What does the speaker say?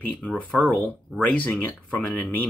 Referral, raising it from an anemic.